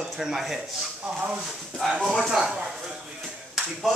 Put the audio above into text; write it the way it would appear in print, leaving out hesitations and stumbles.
Turn my hips. Oh, how is it? All right, one more time.